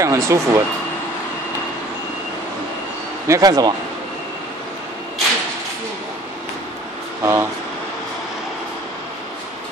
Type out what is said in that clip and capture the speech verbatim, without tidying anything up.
样很舒服哎。你要看什么？啊。